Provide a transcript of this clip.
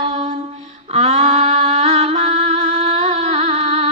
আমার।